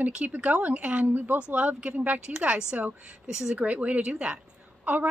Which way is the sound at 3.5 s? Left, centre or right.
Right.